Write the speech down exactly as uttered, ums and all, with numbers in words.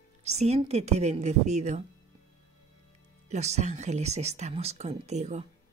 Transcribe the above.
Siéntete bendecido. Los ángeles estamos contigo.